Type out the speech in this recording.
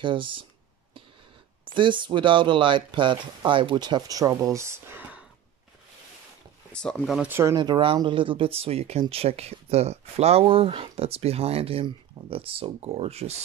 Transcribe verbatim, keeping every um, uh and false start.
Because this without a light pad, I would have troubles. So I'm gonna turn it around a little bit so you can check the flower that's behind him. Oh, that's so gorgeous.